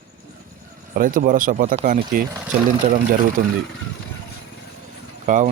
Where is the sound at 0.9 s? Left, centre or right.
Right.